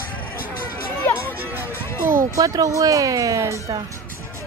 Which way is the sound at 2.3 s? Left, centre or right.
Right.